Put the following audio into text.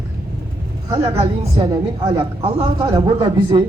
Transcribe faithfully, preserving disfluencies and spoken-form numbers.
Halakal insane min alak. Allah-u Teala burada bizi